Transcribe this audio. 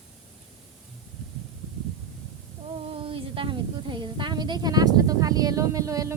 ওই যে তাহমিদ কোথায় গেছে? তাহমিদ এখানে আসলে তো খালি এলোমেলো।